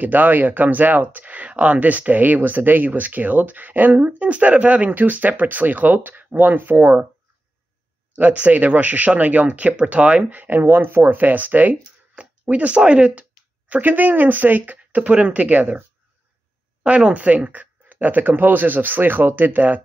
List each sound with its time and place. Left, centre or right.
0.0 s speech: right
8.2 s speech: right
16.8 s speech: right